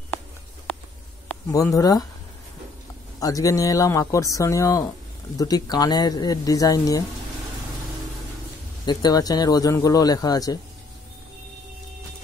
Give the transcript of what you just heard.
বন্ধুরা, আজকে নিয়ে এলাম আকর্ষণীয় দুটি কানের ডিজাইন নিয়ে। দেখতে পাচ্ছেন এর ওজনগুলো লেখা আছে।